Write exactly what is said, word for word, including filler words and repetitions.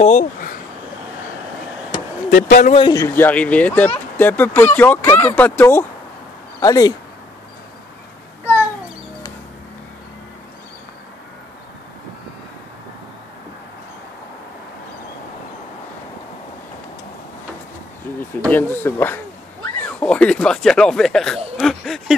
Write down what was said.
Oh. T'es pas loin, Julie, arrivé. T'es t'es un peu potioc, un peu pâteau. Allez. Julie fait bien doucement. Oh, il est parti à l'envers.